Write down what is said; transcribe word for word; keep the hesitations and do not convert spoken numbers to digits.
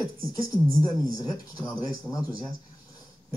Qu'est-ce qui te dynamiserait et qui te rendrait extrêmement enthousiaste?